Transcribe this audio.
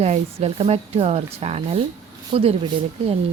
Guys, welcome back to our channel. പുതിയൊരു വീഡിയോയിലേക്ക്.